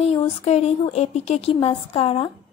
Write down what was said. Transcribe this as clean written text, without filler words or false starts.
मैं यूज़ कर रही हूँ APK की मस्कारा।